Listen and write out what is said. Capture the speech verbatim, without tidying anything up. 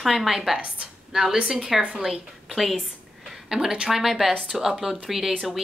Try my best. Now listen carefully, please. I'm gonna try my best to upload three days a week.